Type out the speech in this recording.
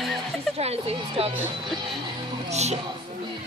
She's trying to see who's talking.